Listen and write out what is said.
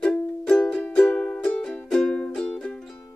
(no speech)